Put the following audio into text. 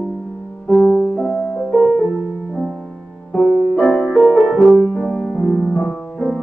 (no speech)